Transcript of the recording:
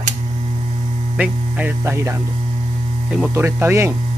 Ven, ahí está girando. El motor está bien.